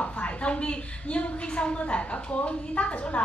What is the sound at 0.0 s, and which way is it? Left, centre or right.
A woman's voice, left.